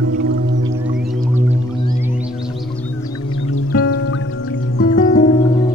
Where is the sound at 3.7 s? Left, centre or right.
Left.